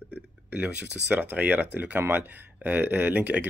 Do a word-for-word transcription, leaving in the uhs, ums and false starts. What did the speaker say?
اللي هو شفت السرعة تغيرت، اللي كان مال link.